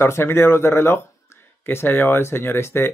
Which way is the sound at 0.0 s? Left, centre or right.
Left.